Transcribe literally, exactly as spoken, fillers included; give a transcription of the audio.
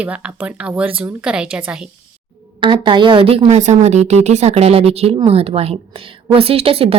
आपण आवर्जून करायच्याच आहे. आता या अधिक मासामध्ये तिथी साकड्याला देखील महत्त्व आहे. वसिष्ठ सिद्धांत.